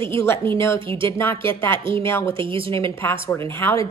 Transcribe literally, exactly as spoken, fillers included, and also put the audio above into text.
That you let me know if you did not get that email with the username and password and how to